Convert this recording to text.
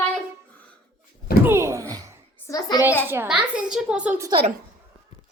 Sıra sende. Güreşçi. Ben senin için konsol tutarım.